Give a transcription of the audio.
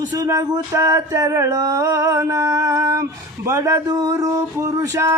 ನಗುತ್ತ ತೆರಳೋಣ. ಬಡದೂರು ಪುರುಷ.